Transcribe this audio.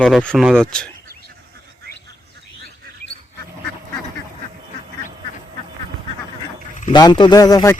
কলরব শোনা যাচ্ছে। ধান তো দেখা যায়।